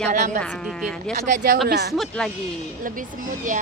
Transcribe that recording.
Agak lambat sedikit. Dia agak jauh lebih smooth lagi. Lebih smooth ya.